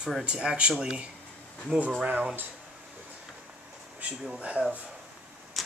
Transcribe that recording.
For it to actually move around, we should be able to have.